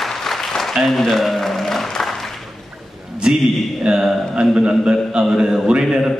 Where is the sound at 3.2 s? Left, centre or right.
Right.